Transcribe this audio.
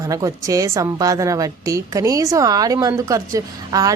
మనకు వచ్చే సంపాదన బట్టి కనీసం ఆడి మందు ఖర్చు.